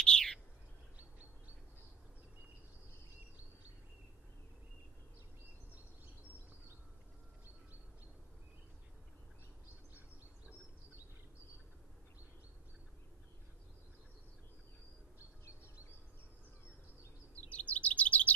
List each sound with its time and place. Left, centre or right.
0.0 s chirp: centre
17.5 s chirp: left